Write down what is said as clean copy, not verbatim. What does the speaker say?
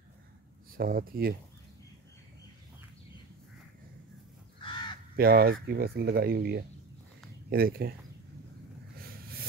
साथ ये प्याज की फसल लगाई हुई है, ये देखें।